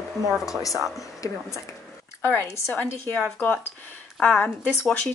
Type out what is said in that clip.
More of a close-up. Give me 1 second. Alrighty, so under here I've got this washi